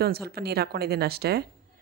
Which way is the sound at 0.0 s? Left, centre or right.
Right.